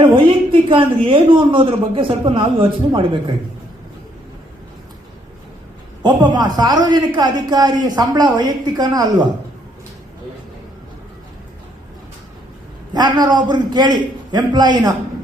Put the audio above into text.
ವೈಯಕ್ತಿಕ ಅಂದ್ರೆ ಏನು ಅನ್ನೋದ್ರ ಬಗ್ಗೆ ಸ್ವಲ್ಪ ನಾವು ಯೋಚನೆ ಮಾಡಬೇಕಾಗಿದೆ. ಒಬ್ಬ ಸಾರ್ವಜನಿಕ ಅಧಿಕಾರಿ ಸಂಬಳ ವೈಯಕ್ತಿಕನ ಅಲ್ವಾ? ಯಾರನ್ನಾರು ಒಬ್ರನ್ನ ಕೇಳಿ, ಎಂಪ್ಲಾಯಿನ.